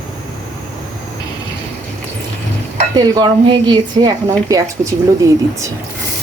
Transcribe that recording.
তেল গরম হয়ে গিয়েছে, এখন আমি পেঁয়াজ কুচিগুলো দিয়ে দিচ্ছি।